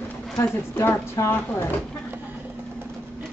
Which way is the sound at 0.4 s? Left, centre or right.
Left.